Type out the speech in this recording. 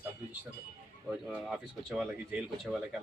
Sub register ఆఫీస్కి వచ్చే వాళ్ళకి, జైలుకి వచ్చే వాళ్ళకి.